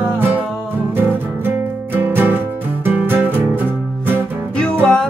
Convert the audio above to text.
You are.